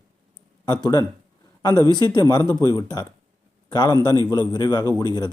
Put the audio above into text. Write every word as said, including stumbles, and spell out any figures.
அத்துடன் அந்த விஷயத்தை மறந்து போய்விட்டார். காலம்தான் இவ்வளவு விரைவாக ஓடுகிறது.